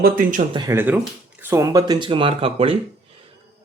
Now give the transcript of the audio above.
9 ಇಂಚು ಅಂತ ಹೇಳಿದರು. So 9 ಇಂಚಿಗೆ mark ಹಾಕ್ಕೊಳ್ಳಿ.